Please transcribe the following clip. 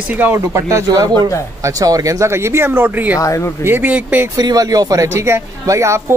इसी का और दुपट्टा जो है वो अच्छा ऑर्गेन्जा का, ये भी एम्ब्रॉयडरी है, ये भी एक पे एक फ्री वाली ऑफर है, ठीक है भाई। आपको।